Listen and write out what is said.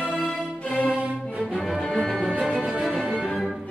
(no speech)